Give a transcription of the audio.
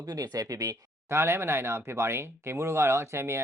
ပြုနေဆဲဖြစ်ပြီးဒါလည်းမနိုင်တာဖြစ်ပါတယ်။ဂိမ်းမိုးတို့ကတော့ချန်ပီယံ။